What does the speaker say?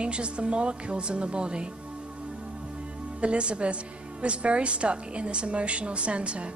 Changes the molecules in the body. Elizabeth was very stuck in this emotional center.